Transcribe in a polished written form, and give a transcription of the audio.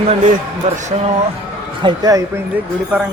అండి దర్శనం అయితే అయిపోయింది గుడి పరంగా.